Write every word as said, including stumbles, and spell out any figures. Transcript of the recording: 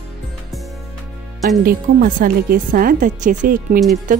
अंडे को मसाले के साथ अच्छे से एक मिनट तक।